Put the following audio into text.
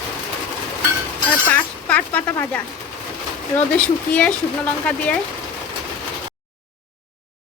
আর পাট পাতা ভাজা, রোদে শুকিয়ে শুকনো লঙ্কা দিয়ে।